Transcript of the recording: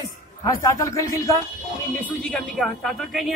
हस्तांतरण कल गेल बा। मिशु जी के हमनी के हस्तांतरण कैनी।